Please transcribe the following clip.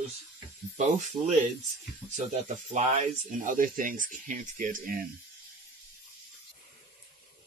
Both lids so that the flies and other things can't get in.